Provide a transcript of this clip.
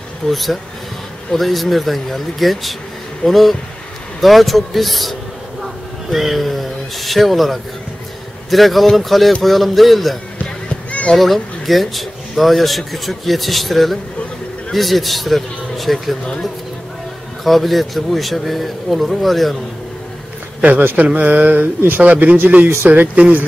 Buse. O da İzmir'den geldi. Genç. Onu daha çok biz şey olarak direkt alalım kaleye koyalım değil de alalım genç, daha yaşı küçük, yetiştirelim. Biz yetiştirelim şeklinde aldık. Kabiliyetli bu işe bir oluru var yani onun. Evet başkanım, inşallah birinci lige yükselerek Denizli.